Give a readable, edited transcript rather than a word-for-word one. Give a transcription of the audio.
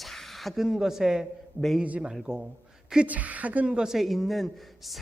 작은 것에 매이지 말고 그 작은 것에 있는